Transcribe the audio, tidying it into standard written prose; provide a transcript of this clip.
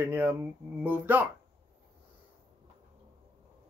Moved on.